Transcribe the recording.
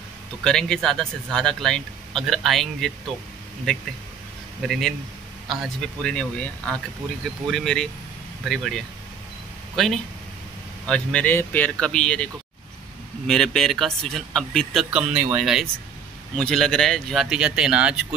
तो करेंगे ज़्यादा से ज़्यादा क्लाइंट अगर आएंगे तो देखते हैं। मेरी नींद आज भी पूरी नहीं हुई है, आंखें पूरी की पूरी मेरी भरी पड़ी है। कोई नहीं। आज मेरे पैर का भी ये देखो, मेरे पैर का सूजन अभी तक कम नहीं हुआ है गाइस। मुझे लग रहा है जाते जाते ना आज कुछ।